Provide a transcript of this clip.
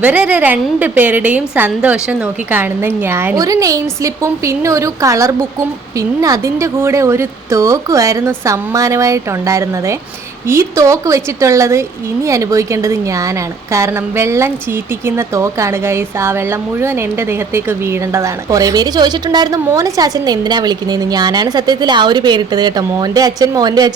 ഇവരെ രണ്ട് പേരുടെയും സന്തോഷം നോക്കി കാണുന്ന ഞാൻ ഒരു നെയിം സ്ലിപ്പും പിന്നെ ഒരു കളർ ബുക്കും പിന്നെ അതിന്റെ കൂടെ ഒരു തോക്കുമായിരുന്നു സമ്മാനമായിട്ടുണ്ടായിരുന്നത്. ഈ തോക്ക് വെച്ചിട്ടുള്ളത് ഇനി അനുഭവിക്കേണ്ടത് ഞാനാണ്. കാരണം വെള്ളം ചീറ്റിക്കുന്ന തോക്കാണ് ഗൈസ്. ആ വെള്ളം മുഴുവൻ എന്റെ ദേഹത്തേക്ക് വീഴേണ്ടതാണ്. കുറേ പേര് ചോദിച്ചിട്ടുണ്ടായിരുന്നു മോനെ ചാച്ചൻ എന്തിനാ വിളിക്കുന്നതെന്ന്. ഞാനാണ് സത്യത്തിൽ ആ ഒരു പേരിട്ടത് കേട്ടോ. മോന്റെ അച്ഛൻ മോന്റെ.